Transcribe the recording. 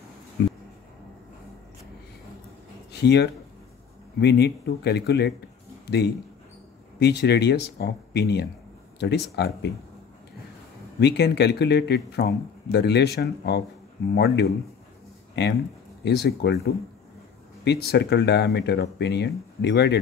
Here we need to calculate the pitch radius of pinion, that is RP. We can calculate it from the relation of module M is equal to pitch circle diameter of pinion divided